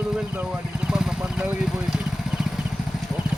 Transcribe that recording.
വലുതാവും, അല്ലെങ്കിൽ മണ്ണിളകി പോയിട്ട്.